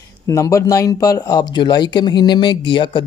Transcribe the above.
Number 9 पर आप जुलाई के महीने में घिया कद्दू।